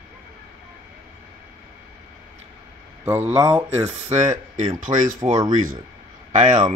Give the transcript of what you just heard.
The law is set in place for a reason. I am